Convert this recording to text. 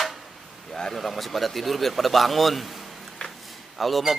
Biarin orang masih pada tidur biar pada bangun. Allahumma.